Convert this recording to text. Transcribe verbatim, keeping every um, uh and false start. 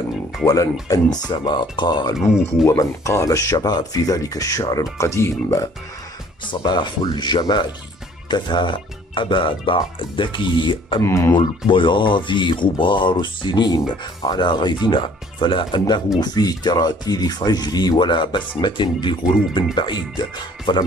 ولن أنسى ما قالوه ومن قال الشباب في ذلك الشعر القديم: صباح الجمال تثاءب بعدك أم البياض غبار السنين على غيظنا، فلا أنه في تراتيل فجري ولا بسمة لغروب بعيد، فلم.